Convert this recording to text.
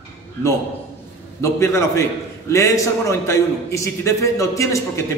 No, no pierda la fe. Lee el Salmo 91. Y si tienes fe, no tienes por qué temer.